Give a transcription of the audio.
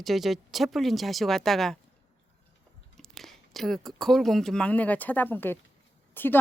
저 채플린 자식 왔다가 저 거울공주 막내가 쳐다본 게 티도.